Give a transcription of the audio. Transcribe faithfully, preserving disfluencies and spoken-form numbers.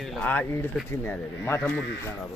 ఆ ఈడికి వచ్చింది అది మాత ముడి.